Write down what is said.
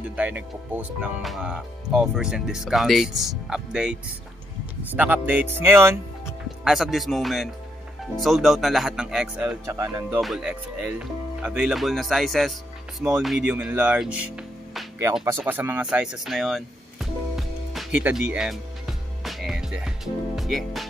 Doon tayo nagpo-post ng mga offers and discounts. Updates. Updates. Stock updates. Ngayon, as of this moment, sold out na lahat ng XL tsaka ng double XL. Available na sizes, small, medium, and large. Kaya kung pasok ka sa mga sizes na yon, hit a DM and yeah.